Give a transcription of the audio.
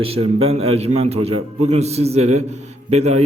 Kardeşlerim, ben Ercüment Hoca. Bugün sizlere Bedayi